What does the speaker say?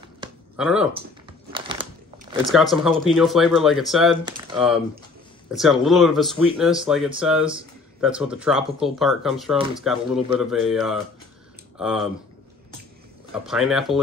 I don't know. It's got some jalapeno flavor, like it said. It's got a little bit of a sweetness, like it says. That's what the tropical part comes from. It's got a little bit of a pineapple.